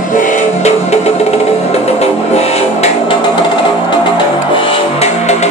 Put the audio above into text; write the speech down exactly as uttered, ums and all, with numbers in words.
(no speech)